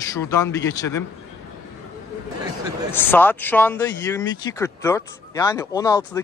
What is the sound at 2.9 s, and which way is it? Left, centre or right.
Speech, centre.